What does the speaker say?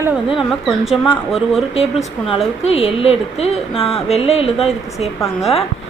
அதில் வந்து நம்ம கொஞ்சமாக ஒரு டேபிள் ஸ்பூன் அளவுக்கு எள் எடுத்து, நான் வெள்ளை எள்ளு தான் இதுக்கு சேர்ப்பாங்க.